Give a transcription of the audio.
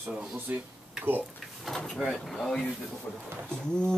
So we'll see. Cool. Alright, I'll use it before the chorus.